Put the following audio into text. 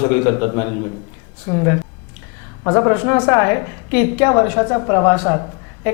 सगळे करतात मॅनेजमेंट. सुंदर. माझा प्रश्न असा आहे की इतक्या वर्षाच्या प्रवासात एक